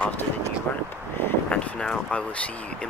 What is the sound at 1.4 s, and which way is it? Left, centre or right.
Speech, centre.